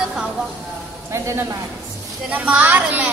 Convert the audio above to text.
Faver. Men den er meget. Den er meget.